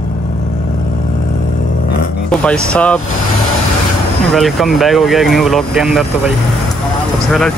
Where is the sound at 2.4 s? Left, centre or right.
Centre.